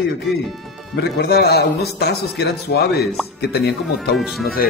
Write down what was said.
Ok. Me recuerda a unos tazos que eran suaves, que tenían como touch, no sé.